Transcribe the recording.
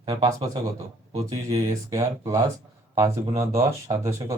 তাহলে পাঁচ পাঁচা কত? 25 এ স্কোয়ার প্লাস পাঁচ গুণা 10, সাত দশে কত?